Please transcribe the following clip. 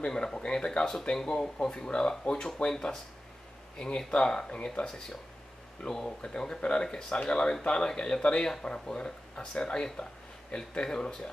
Primera, porque en este caso tengo configuradas 8 cuentas en esta sesión. Lo que tengo que esperar es que salga la ventana, que haya tareas para poder hacer, ahí está, el test de velocidad.